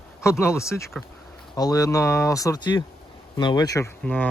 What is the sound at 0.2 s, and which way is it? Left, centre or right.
Speech, centre.